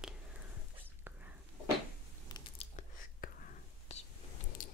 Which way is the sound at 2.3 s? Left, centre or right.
Left.